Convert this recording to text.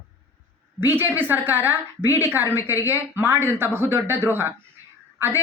BJP ಸರ್ಕಾರ ಬೀಡಿ ಕಾರ್ಮಿಕರಿಗೆ ಮಾಡಿದಂಥ ಬಹುದೊಡ್ಡ ದ್ರೋಹ. ಅದೇ.